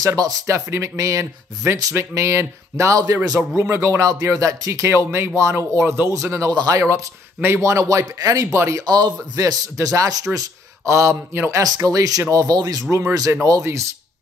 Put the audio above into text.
Said about Stephanie McMahon, Vince McMahon. Now there is a rumor going out there that TKO may want to, or those in the know, the higher-ups, may want to wipe anybody of this disastrous, escalation of all these rumors and all these